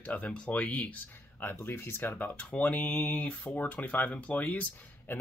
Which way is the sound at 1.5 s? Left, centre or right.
Left.